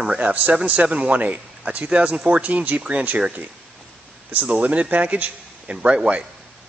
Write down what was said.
Number F7718, a 2014 Jeep Grand Cherokee. This is the limited package in bright white.